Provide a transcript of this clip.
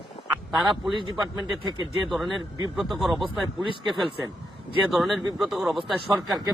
তারা পুলিশ ডিপার্টমেন্টে থেকে যে ধরনের বিব্রতকর অবস্থায় পুলিশকে ফেলছেন, যে ধরনের বিব্রতকর অবস্থায় সরকারকে।